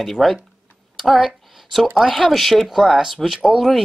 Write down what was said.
Right? Alright, so I have a shape class which already